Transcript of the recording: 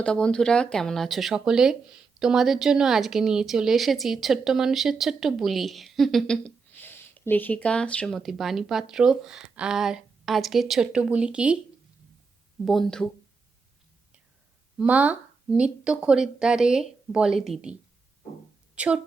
বন্ধুরা, কেমন আছো সকলে? তোমাদের জন্য আজকে নিয়ে চলে এসেছি ছোট্ট মানুষের ছোট্ট বুলি। লেখিকা শ্রীমতী বাণী পাত্র। আর আজকের ছোট্ট বুলি কি? বন্ধু। মা নিত্য খরিদ্দারে বলে দিদি, ছোট্ট।